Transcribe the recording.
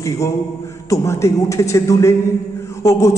কি গো তোমাতে উঠেছে দুলে, ওগো।